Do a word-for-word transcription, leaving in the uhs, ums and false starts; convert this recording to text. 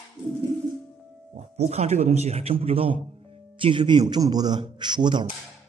哇，不看这个东西还真不知道金氏病有这么多的说道。